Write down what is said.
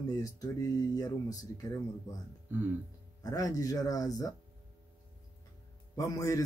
Story yari umusirikare mu Rwanda. Arangije araza bamuhereza.